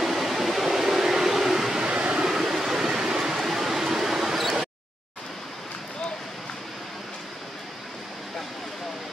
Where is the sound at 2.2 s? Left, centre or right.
Centre.